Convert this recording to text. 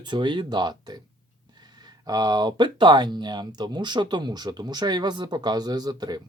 Цієї дати. Питання, тому що Ейваз показує затримку.